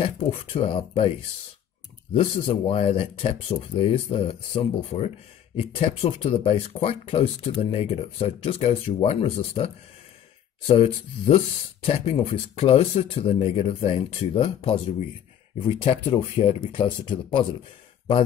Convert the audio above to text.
Tap off to our base. This is a wire that taps off. There's the symbol for it. It taps off to the base quite close to the negative. So it just goes through one resistor. So it's this tapping off is closer to the negative than to the positive. If we tapped it off here, it'd be closer to the positive. By